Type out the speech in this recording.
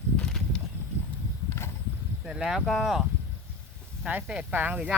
เสร็จแล้วก็ ใช้เศษฟางหรือหญ้า